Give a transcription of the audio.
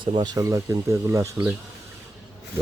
মাশাআল্লাহ, কিন্তু এগুলো আসলে।